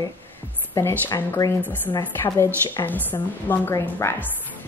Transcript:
Spinach and greens with some nice cabbage and some long grain rice.